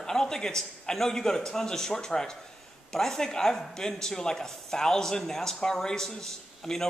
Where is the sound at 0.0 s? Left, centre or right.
Centre.